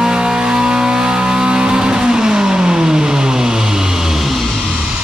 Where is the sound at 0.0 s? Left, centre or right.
Centre.